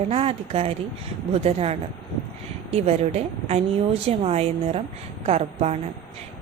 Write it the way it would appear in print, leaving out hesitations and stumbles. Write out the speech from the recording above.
ഭരണാധികാരി ബുധനാണ്. ഇവരുടെ അനുയോജ്യമായ നിറം കറുപ്പാണ്.